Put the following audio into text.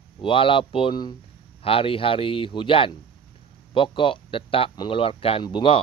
Walaupun hari-hari hujan, pokok tetap mengeluarkan bunga.